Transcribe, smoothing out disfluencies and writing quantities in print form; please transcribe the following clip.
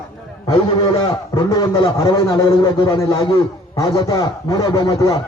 5264 అడుగుల దూరాన్ని లాగి ఆ జత మూడో బహుమతిగా.